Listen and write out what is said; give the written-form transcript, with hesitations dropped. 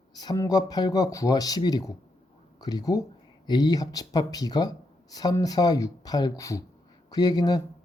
3과 8과 9와 11이고 그리고 A 합집합 B가 3, 4, 6, 8, 9. 그 얘기는